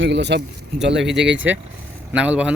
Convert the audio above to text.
এগুলো সব জলে ভিজে গেছে, নাঙল বাহানো।